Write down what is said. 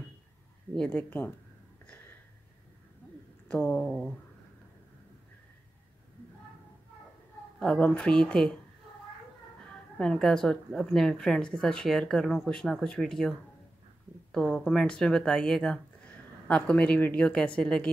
ये देखें, तो अब हम फ्री थे, मैंने कहा सोच अपने फ्रेंड्स के साथ शेयर कर लूँ कुछ ना कुछ वीडियो। तो कमेंट्स में बताइएगा आपको मेरी वीडियो कैसे लगी।